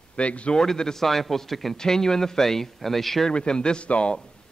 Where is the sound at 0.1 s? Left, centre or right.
Left.